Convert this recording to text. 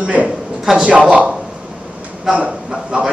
媚、看笑话，让老百。